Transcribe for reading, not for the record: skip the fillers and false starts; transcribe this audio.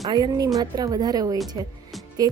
આયર્નની માત્રા વધારે હોય છે.